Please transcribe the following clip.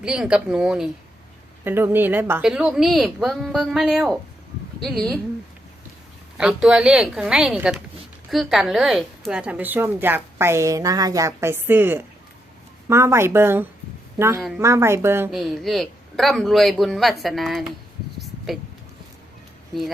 ลิงกับหนูนี่ เป็นรูปนี้เลยบ่ เป็นรูปนี่เบิ่งเบิ่งมาแล้วอีหลี ไอตัวเลขข้างในนี่ก็คือกันเลย เพื่อท่านผู้ชมอยากไปนะคะ อยากไปซื้อ มาไหวเบิงเนาะ แม่น มาไหวเบิง นี่เลขร่ำรวยบุญวาสนานี่ไปนี่